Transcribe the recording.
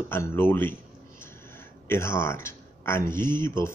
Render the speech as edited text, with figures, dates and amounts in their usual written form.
and lowly in heart, and ye will